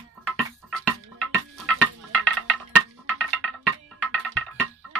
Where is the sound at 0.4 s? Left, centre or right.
Centre.